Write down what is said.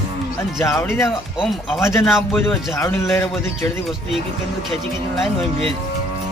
અને જાવડીને ઓમ અવાજ ના આપવો જોઈએ. જાવડીને લઈને બધું ચડતી વસ્તુ એક એક કરીને ખેંચી ખેંચીને લાવીને હોય મેં.